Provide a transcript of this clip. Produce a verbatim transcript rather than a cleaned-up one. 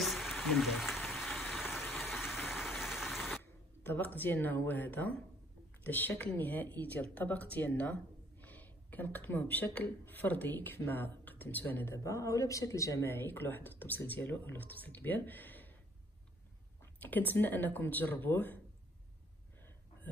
من بعد. الطبق ديالنا هو هذا، هذا الشكل النهائي ديال الطبق ديالنا. كنقدموه بشكل فردي كيف ما قدمته أنا دابا، اولا بشكل جماعي، كل واحد الطبسيل ديالو اولا في طبسيل كبير. كنتمنى انكم تجربوه.